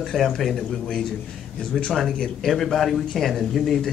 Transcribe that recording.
Campaign that we're waging is we're trying to get everybody we can, and you need to.